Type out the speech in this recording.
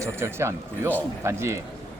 적절치 않고요. 단지.